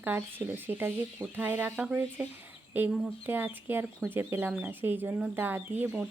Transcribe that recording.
কাটছিল, সেটা যে কোথায় রাখা হয়েছে এই মুহূর্তে আজকে আর খুঁজে পেলাম না। সেই জন্য দা দিয়ে।